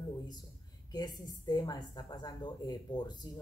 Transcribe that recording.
Lo hizo, qué sistema está pasando porcino.